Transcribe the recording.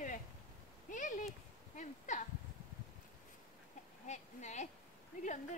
Helix, hämta! Nej, nu glömde.